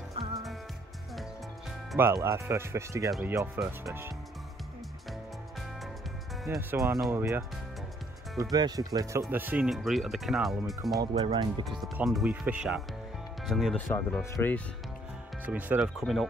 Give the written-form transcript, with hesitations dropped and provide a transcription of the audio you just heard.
Our first fish. Well, our first fish together, your first fish. Yeah, so I know where we are. We've basically took the scenic route of the canal and we come all the way round because the pond we fish at is on the other side of those trees. So instead of coming up